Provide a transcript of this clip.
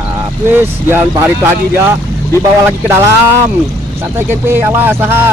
Wis, dia balik lagi, dia dibawa lagi ke dalam. Santai Kempi, awas, tahan.